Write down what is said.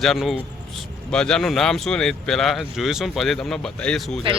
બજારનું નામ શું ને એ પહેલાં જોઈશું ને પછી તમને બતાવીએ શું છે.